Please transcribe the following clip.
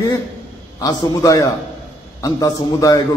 ಆ ಸಮುದಾಯ ಅಂತ ಸಮುದಾಯಗಳು.